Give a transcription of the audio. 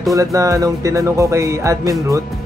Tulad na nung tinanong ko kay Admin Ruth.